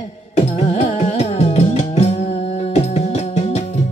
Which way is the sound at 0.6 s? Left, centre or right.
Left.